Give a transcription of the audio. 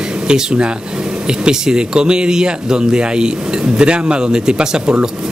Es una especie de comedia donde hay drama, donde te pasa por los